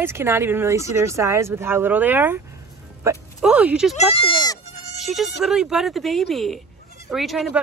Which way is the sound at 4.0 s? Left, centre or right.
Left.